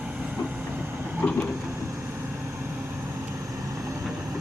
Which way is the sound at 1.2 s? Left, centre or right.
Left.